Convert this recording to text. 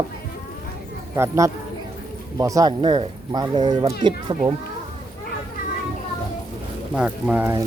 กาดนัด บ่อสร้างเนอร์มาเลยวันอาทิตย์ครับผม มากมาย